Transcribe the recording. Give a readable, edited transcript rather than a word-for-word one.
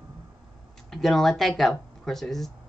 I'm going to let that go. Of course, there's